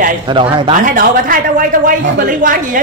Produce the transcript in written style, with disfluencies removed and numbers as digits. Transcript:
Thay đồ 28. Thay đồ bà thay tao quay chứ mà liên quan gì vậy?